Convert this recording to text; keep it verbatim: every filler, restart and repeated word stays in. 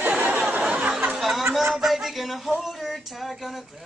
Find my baby, gonna hold her tight, gonna grab.